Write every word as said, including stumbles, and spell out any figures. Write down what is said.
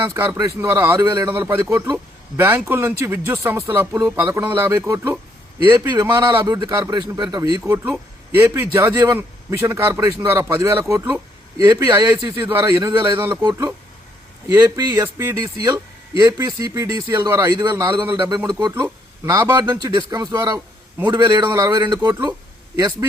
Corporation ద్వారా ఆరు వేల ఏడు వందల పది కోట్లు, బ్యాంకుల నుంచి విద్యుత్ సంస్థల అప్పులు పదకొండు వందల యాభై కోట్లు, ఏపీ విమానాల అభివృద్ధి కార్పొరేషన్ పేరిట వెయ్యి కోట్లు, AP Jal Jeevan machine corporation ద్వారా పదివేల కోట్లు, ఏపీ ఐఐసిసి ద్వారా ఎనిమిది వేల ఐదు వందల కోట్లు, AP SPDCL, AP CPDCL ద్వారా ఐదు వేల నాలుగు వందల డెబ్బై మూడు కోట్లు, నాబార్డ్ నుంచి డిస్కమ్స్ ద్వారా మూడు వేల ఏడు వందల అరవై రెండు కోట్లు, ఎస్బీ.